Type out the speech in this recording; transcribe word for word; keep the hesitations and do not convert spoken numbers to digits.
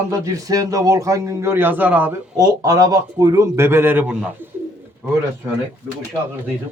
Dirseğinde Volkan Güngör yazar abi. O araba kuyruğun bebeleri bunlar. Öyle söyle. Bir kuşa kırdıydım.